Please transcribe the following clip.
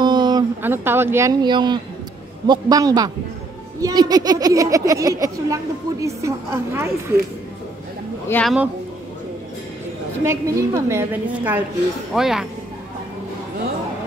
Ano tawag yan? Yung mukbang ba? Yeah, but you have to eat zolang the food is heiß is. Ja mo. Schmeckt mir nicht mehr, wenn es kalt ist. Oh ja.